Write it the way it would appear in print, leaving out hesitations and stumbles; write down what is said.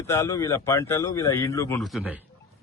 వీళ్ళ పంటలు, వీళ్ళ ఇండ్లు మునుగుతున్నాయి.